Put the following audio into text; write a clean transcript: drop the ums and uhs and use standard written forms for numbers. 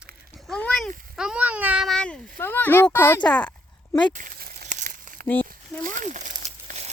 มะม่วงมะม่วงงามันมะม่วง ลูกเขาจะไม่ เมมอน